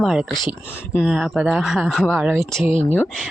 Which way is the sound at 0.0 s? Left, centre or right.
Centre.